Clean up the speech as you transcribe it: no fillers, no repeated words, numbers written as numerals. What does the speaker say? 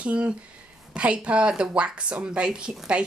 Paper, the wax on baking.